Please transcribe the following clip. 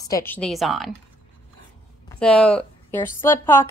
Stitch these on. So your slip pocket.